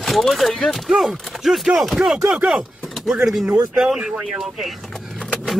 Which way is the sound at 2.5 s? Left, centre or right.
Centre.